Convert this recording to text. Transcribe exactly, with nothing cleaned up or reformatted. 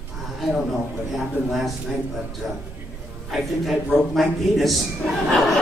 I don't know what happened last night, but uh, I think I broke my penis.